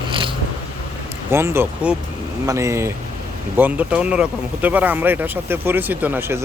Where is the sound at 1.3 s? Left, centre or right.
Centre.